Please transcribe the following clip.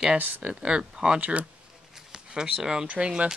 Gas or Haunter. Professor Training Method.